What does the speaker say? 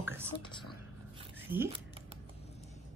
Focus. See?